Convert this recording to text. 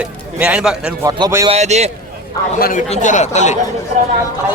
మీ ఆయన నేను పొట్టలో పోయేవా అది? అమ్మ నువ్వు ఇటు నుంచారా తల్లి?